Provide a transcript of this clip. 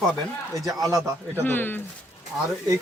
পাবেন, এই যে আলাদা, এটা ধরো। আর।